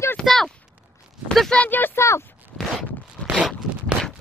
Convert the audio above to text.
Yourself! Defend yourself!